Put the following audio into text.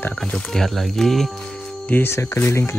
Kita akan coba lihat lagi di sekeliling.